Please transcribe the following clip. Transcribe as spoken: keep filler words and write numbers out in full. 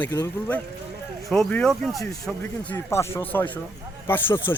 নাকি রফিকুল ভাই? সবজিও কিনছি, সবজি কিনছি পাঁচশো ছয়শো। পাঁচশো।